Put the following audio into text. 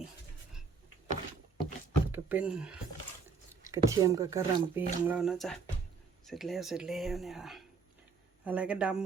ก็เป็น กระเทียมกับกระหล่ำปีของเรานะจ๊ะ เสร็จแล้วเสร็จแล้วเนี่ยค่ะ อะไรก็ดำ